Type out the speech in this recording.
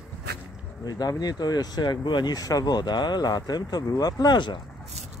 No i dawniej to jeszcze jak była niższa woda, latem to była plaża.